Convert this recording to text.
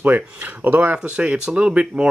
Although I have to say it's a little bit more